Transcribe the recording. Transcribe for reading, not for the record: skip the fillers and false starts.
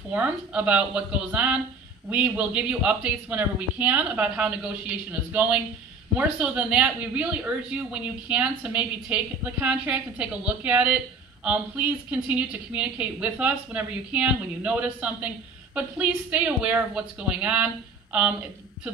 Informed about what goes on. We will give you updates whenever we can about how negotiation is going. More so than that, we really urge you when you can to maybe take the contract and take a look at it. Please continue to communicate with us whenever you can, when you notice something. But please stay aware of what's going on. To